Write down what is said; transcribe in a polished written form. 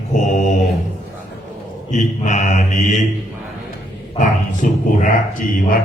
โค อิมานิ ปังสุกุระจีว